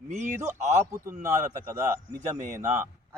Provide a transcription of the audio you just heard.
మీరు ఆపుతున్నారట కదా, నిజమేనా?